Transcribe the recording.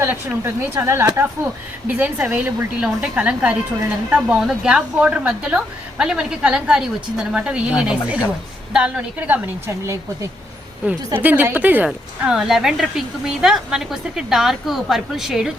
Collection ఉంటుంది. చాలా lot of designs అవైలబిలిటీలో ఉంటాయి. కలంకారీ చూడండి ఎంత బాగుందో. గ్యాప్ బార్డర్ మధ్యలో మళ్ళీ మనకి కలంకారీ వచ్చింది అనమాట. Really nice. ఇదిగో దానిలో ఇక్కడ గమనించండి, లేకపోతే చూసారు? దీన్ని తిప్పితే చాలు. లెవెండర్ పింక్ మీద మనకి వచ్చరికి dark purple shade.